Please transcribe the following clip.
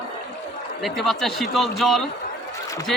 দেখতে পাচ্ছেন শীতল জল। যে।